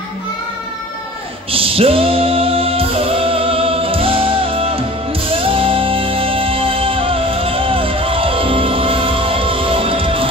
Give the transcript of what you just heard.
So.